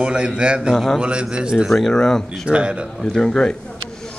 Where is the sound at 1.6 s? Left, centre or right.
Centre.